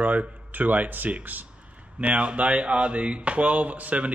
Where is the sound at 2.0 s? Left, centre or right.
Right.